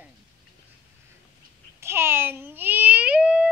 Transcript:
Can you?